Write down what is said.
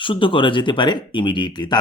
শুদ্ধ করা যেতে পারে ইমিডিয়েটলি।